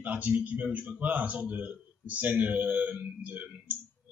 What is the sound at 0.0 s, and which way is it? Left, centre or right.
Speech, right.